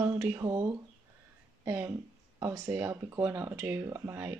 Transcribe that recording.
Aldi haul. Obviously I'll be going out to do my